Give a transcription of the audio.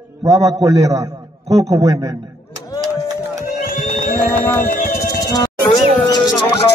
Twabakolera koko bwenene.